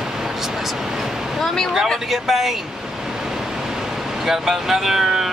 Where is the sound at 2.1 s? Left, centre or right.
Centre.